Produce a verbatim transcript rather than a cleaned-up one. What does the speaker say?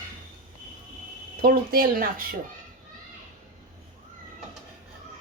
થોડું તેલ નાખશું.